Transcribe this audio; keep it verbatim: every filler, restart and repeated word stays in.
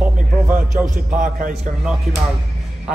But my brother Joseph Parker is going to knock him out.